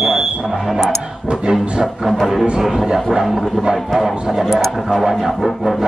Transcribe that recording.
Sama hebat Puting set kembali risau saja kurang begitu baik, tolong saja Dera ke kawannya pukul.